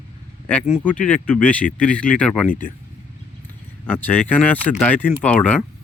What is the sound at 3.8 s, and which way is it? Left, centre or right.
Speech, centre.